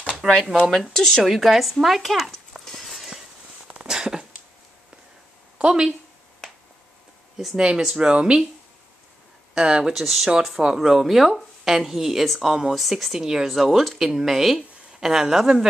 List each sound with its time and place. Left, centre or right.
0.2 s speech: centre
0.9 s speech: centre
1.2 s speech: centre
3.1 s a sound: centre
5.6 s speech: right
7.5 s speech: centre
9.6 s speech: right
9.9 s speech: centre
10.6 s speech: centre